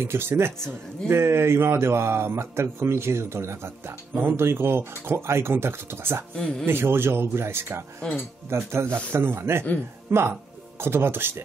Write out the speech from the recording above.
強してね。そうだね。で、今までは全くコミュニケーション取れなかった。まあ、本当にこう、アイコンタクトとかさ、ね、表情ぐらいしかだったのがね、まあ、言葉として。